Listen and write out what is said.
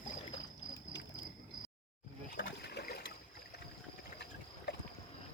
Geçmez.